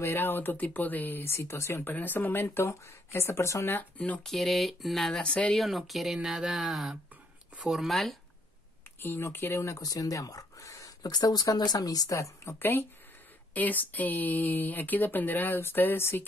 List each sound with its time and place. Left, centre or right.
0.0 s speech: left
1.2 s speech: left
1.9 s speech: left
4.2 s speech: centre
9.3 s speech: left
9.8 s speech: left
12.5 s speech: left
13.5 s speech: left